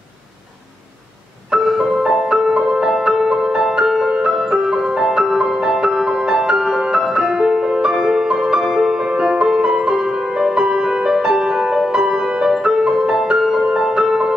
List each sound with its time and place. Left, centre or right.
1.6 s music: centre
9.3 s music: centre
12.4 s music: centre